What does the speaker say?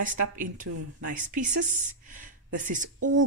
Sliced up into nice pieces. This is all